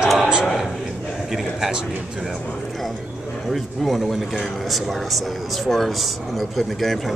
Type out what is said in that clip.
Drops and getting a passing game through that one. We want to win the game, man. So like I said, as far as putting the game plan